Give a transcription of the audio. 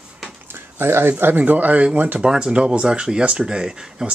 I went to Barnes & Nobles actually yesterday and was